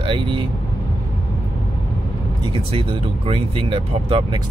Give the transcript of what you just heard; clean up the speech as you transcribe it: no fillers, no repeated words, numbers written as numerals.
80. You can see the little green thing that popped up next